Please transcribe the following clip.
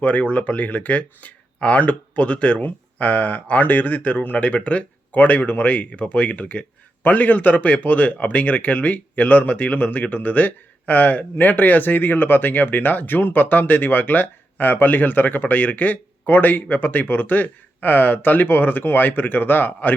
வரை உள்ள பள்ளிகளுக்கு ஆண்டு பொதுத் தேர்வும் ஆண்டு இறுதித் தேர்வும் நடைபெற்று கோடை விடுமுறை இப்போ போய்கிட்டு இருக்கு. பள்ளிகள் திறப்பு எப்போது அப்படிங்கிற கேள்வி எல்லோர் மத்தியிலும் இருந்துகிட்டு இருந்தது. நேற்றைய செய்திகளில் பார்த்தீங்க அப்படின்னா ஜூன் 10ஆம் தேதி வாக்கில் பள்ளிகள் திறக்கப்பட இருக்கு. கோடை வெப்பத்தை பொறுத்து தள்ளி போகிறதுக்கும் வாய்ப்பு இருக்கிறதா.